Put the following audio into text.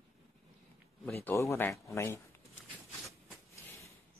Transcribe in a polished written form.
Bên này tối quá nè, hôm nay.